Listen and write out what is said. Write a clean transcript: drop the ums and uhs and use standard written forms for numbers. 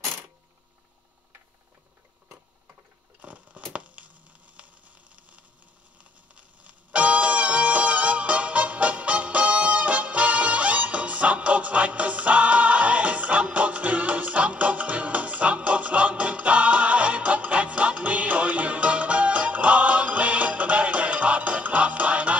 Some folks like to sigh, some folks do, some folks do, some folks long to die, but that's not me or you. Long live the merry, merry heart that laughs by night.